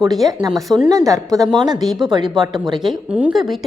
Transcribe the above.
கூடிய நம்ம சொன்ன அந்த அற்புதமான தீப வழிபாட்டு முறையை உங்கள் வீட்டு